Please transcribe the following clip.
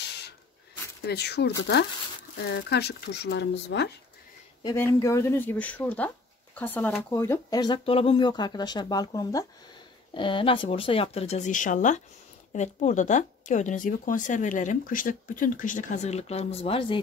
Evet, şurada da karışık turşularımız var. Ve benim gördüğünüz gibi şurada kasalara koydum. Erzak dolabım yok arkadaşlar balkonumda. Nasip olursa yaptıracağız inşallah. Evet, burada da gördüğünüz gibi konservelerim, kışlık, bütün kışlık hazırlıklarımız var.